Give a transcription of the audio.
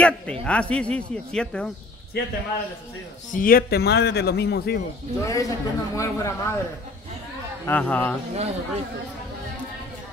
Siete. Ah, sí, siete son. Siete madres de sus hijos. Siete madres de los mismos hijos. Yo dicen que una mujer fuera madre. Ajá. No es Jesucristo.